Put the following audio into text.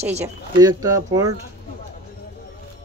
এই যে এই একটা পার্ট।